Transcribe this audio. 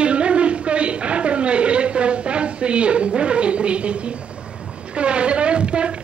Чернобыльской атомной электростанции в городе Припяти складывается.